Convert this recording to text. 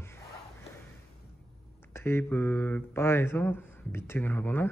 테이블 바에서 미팅을 하거나.